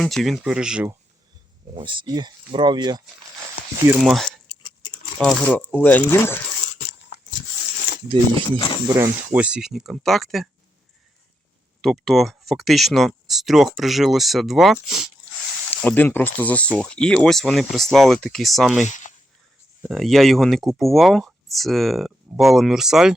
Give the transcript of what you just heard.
Він пережив. Ось. І брав я фірма Агролендінг. Де їхній бренд, ось їхні контакти. Тобто, фактично, з трьох прижилося два, один просто засох. І ось вони прислали такий самий, я його не купував. Це Бала Мюрсаль.